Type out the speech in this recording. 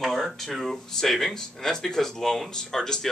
Similar to savings, and that's because loans are just the